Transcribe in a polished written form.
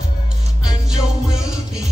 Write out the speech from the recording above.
And your will be.